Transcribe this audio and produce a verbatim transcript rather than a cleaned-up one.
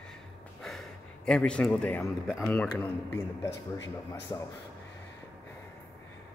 Every single day, I'm the, I'm working on being the best version of myself.